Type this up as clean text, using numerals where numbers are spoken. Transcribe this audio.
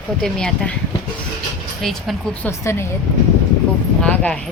होते मी आता. फ्रीज पण खूप स्वस्त नाही आहेत, खूप महाग आहेत.